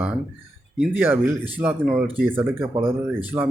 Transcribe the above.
இந்தியாவில் இஸ்லாத்தின் வளர்ச்சியை தடுக்க பலர் இஸ்லாமிய.